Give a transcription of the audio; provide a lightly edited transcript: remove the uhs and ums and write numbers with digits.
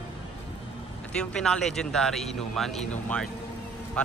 Ito yung pinaka-legendary inuman, Inumart.